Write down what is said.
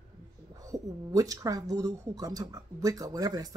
Witchcraft, voodoo, hookah. I'm talking about Wicca, whatever that stuff.